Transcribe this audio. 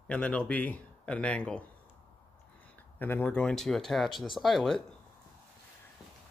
And then it'll be at an angle. And then we're going to attach this eyelet.